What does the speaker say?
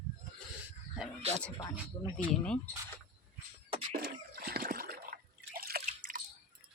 আমি গাছে পানিগুলো দিয়ে নিই।